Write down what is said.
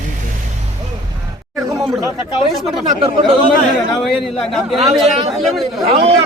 ಕಳಿಸ್ಬಿಟ್ರೆ ನಾ ಕರ್ಕೊಂಡು. ನಾವೇನಿಲ್ಲ.